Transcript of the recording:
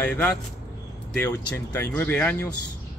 Edad de 89 años.